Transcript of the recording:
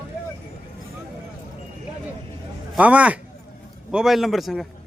मामा, mobile number सांगा.